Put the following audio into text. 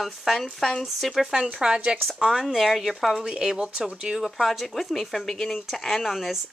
Fun, fun, super fun projects on there. You're probably able to do a project with me from beginning to end on this.